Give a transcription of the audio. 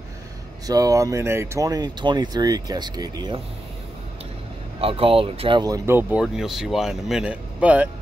So I'm in a 2023 Cascadia. I'll call it a traveling billboard and you'll see why in a minute. But